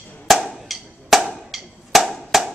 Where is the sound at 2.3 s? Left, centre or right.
Centre.